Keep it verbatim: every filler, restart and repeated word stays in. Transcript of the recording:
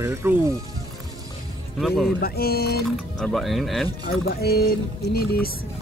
Itu. Kenapa? Bain. Arba'in and Arba'in. Ini this.